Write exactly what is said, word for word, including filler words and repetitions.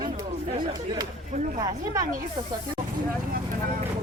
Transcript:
별로가 희망이 있어서.